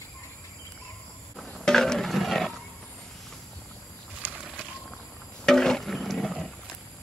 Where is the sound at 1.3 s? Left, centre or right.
Centre.